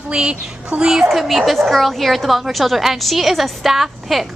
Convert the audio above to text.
Please come meet this girl here at the Baltimore Children, and she is a staff pick.